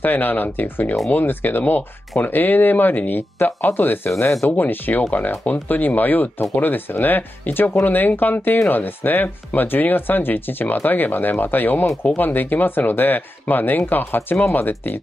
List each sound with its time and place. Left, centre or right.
0.0 s speech: left